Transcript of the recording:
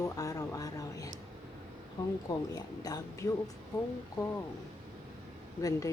Araw-araw. Ayan. Hong Kong. Ayan. The view of Hong Kong. Ganda.